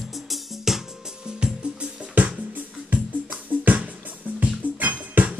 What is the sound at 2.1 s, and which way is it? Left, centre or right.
Music, right.